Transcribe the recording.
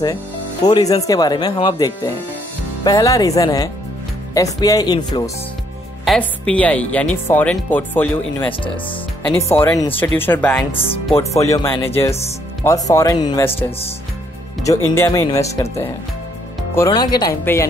है, वो रीजंस के बारे में हम अब देखते हैं। पहला रीज़न है FPI inflows. FPI यानी foreign portfolio investors, यानी foreign institutional banks, portfolio managers और फॉरेन इन्वेस्टर्स जो इंडिया में इन्वेस्ट करते हैं। कोरोना के टाइम पे।